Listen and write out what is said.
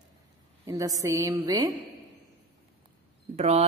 In the same way, draw